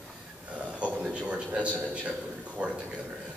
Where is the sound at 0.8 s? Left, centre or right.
Right.